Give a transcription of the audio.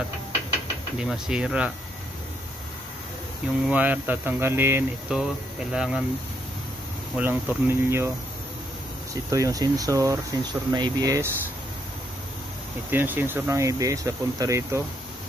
Hindi masira. Yung wire tatanggalin. Ito, kailangan walang tornilyo. Ito yung sensor na ABS. Ito yung sensor ng ABS, papunta rito.